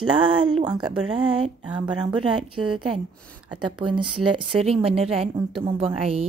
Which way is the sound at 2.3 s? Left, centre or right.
Right.